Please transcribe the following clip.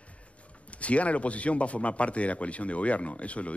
Si gana la oposición va a formar parte de la coalición de gobierno, eso lo